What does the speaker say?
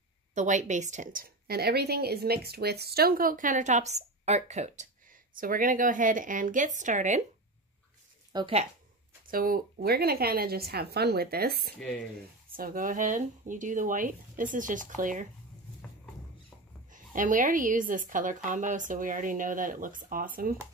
the white base tint. And everything is mixed with Stone Coat Countertops Art Coat. So we're gonna go ahead and get started. Okay, so we're gonna kind of just have fun with this. Yay. So go ahead, you do the white. This is just clear. And we already used this color combo, so we already know that it looks awesome.